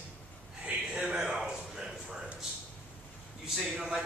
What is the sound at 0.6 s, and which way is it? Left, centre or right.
A man's voice, centre.